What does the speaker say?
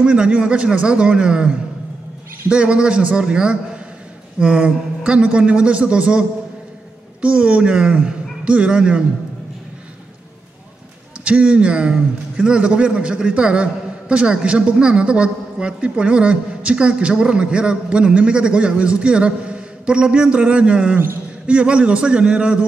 Kumi na ñuu kachi na saa tu'un ña ntee va nto kachi na sor ña kanu koni va nto xi toso tu ña tu ra ña chi ña general de gobierno kixa acreditar ra ta xa kixa impugnar na takua kua tipo ña ra chika kixa borrar na kee ra, bueno, ni mii ka te koo ya'vi su tie ra por lo mientras ra ña iyo válido sello ni ra.